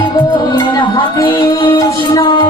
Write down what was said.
Krishna.